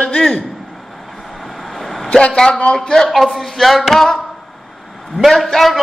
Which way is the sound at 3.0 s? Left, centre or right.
Centre.